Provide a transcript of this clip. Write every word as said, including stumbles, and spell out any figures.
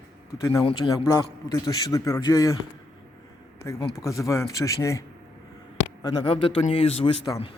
Tutaj na łączeniach blach, tutaj coś się dopiero dzieje. Tak jak Wam pokazywałem wcześniej. Ale naprawdę to nie jest zły stan.